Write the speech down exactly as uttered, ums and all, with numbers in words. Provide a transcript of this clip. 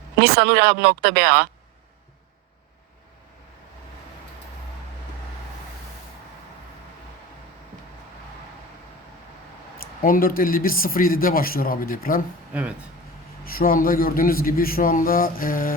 Nisanurab nokta B A. on dört elli bir sıfır yedi'de başlıyor abi deprem. Evet. Şu anda gördüğünüz gibi şu anda e,